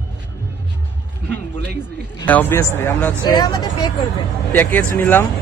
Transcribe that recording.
ভুলে গেছি। অবভিয়াসলি আমরা হচ্ছে আমাদের পে করবে। প্যাকেজ নিলাম।